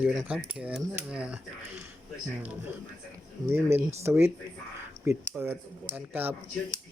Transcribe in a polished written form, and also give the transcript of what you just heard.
อยู่นะครับแขน นี่เป็นสวิตช์ ปิดเปิดการกลับ